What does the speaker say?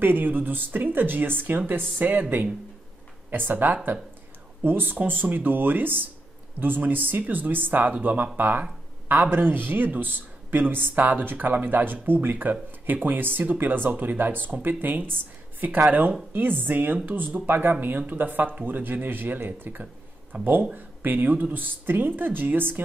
Período dos 30 dias que antecedem essa data, os consumidores dos municípios do estado do Amapá, abrangidos pelo estado de calamidade pública reconhecido pelas autoridades competentes, ficarão isentos do pagamento da fatura de energia elétrica, tá bom? Período dos 30 dias que